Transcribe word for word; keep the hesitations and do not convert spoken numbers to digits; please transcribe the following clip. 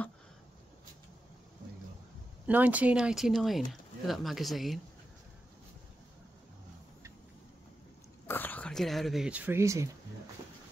What you got? nineteen eighty-nine for that magazine. God, I've got to get out of here, it's freezing. Yeah.